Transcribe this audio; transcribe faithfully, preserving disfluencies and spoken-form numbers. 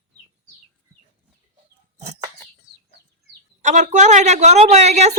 আমার কড়াইটা গরম হয়ে গেছে।